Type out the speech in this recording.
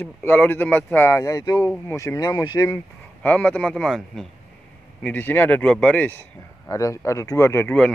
Kalau di tempat saya itu musimnya musim hama teman-teman. Nih, ini di sini ada dua baris, ada dua.